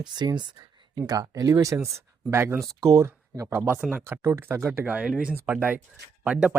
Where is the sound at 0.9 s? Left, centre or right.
Right.